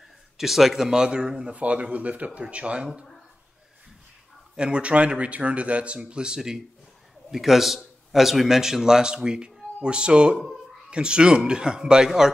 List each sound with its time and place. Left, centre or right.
0.4 s a man's voice: centre
0.8 s a man's voice: centre
1.5 s a man's voice: right
4.6 s a man's voice: centre